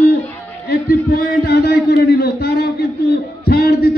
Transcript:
একটি পয়েন্ট আদায় করে নিল, তারাও কিন্তু ছাড় দিতে।